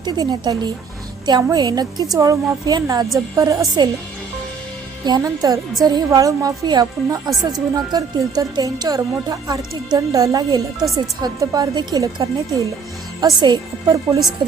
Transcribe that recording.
देण्यात आली. त्यामुळे नक्कीच वाळू माफियांना जब्बर असेल. यानंतर जर हे वाळू माफिया पुन्हा असंच गुन्हा करतील तर त्यांच्यावर मोठा आर्थिक दंड लागेल, तसेच हद्दपार देखील करण्यात येईल, असे अप्पर पोलीस.